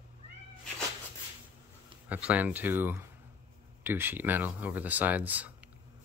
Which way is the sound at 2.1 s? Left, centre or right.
Centre.